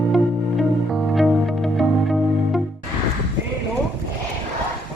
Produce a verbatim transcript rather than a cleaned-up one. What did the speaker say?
నేను.